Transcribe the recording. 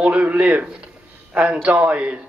All who lived and died.